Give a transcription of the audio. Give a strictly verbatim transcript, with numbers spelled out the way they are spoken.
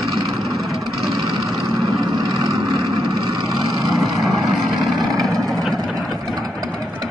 (no speech)